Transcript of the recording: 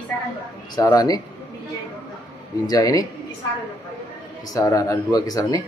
Kisaran ni? Binjai ini? Kisaran. Ada dua kisaran ni.